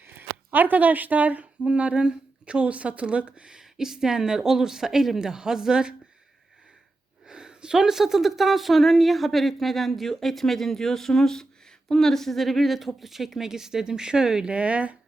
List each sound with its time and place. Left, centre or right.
0.0 s speech: right
1.6 s a woman's voice: right
3.5 s speech: centre
7.3 s speech: centre